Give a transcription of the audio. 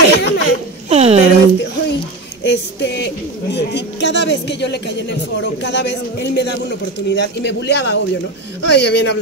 Pero y cada vez que yo le caía en el foro, cada vez él me daba una oportunidad y me buleaba, obvio, ¿no? Ay, ya viene.